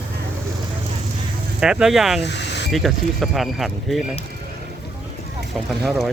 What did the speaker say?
แอดแล้วยังนี่จะชื่อสะพานหันเท่ไหม2,500